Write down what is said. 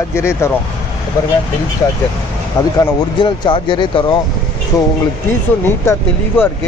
சார்ஜரே தரோம். பாருங்க, del charger, அதுக்கான ஒரிஜினல் சார்ஜரே தரோம். ஸோ உங்களுக்கு பீஸும் நீட்டாக தெளிவாக இருக்குது.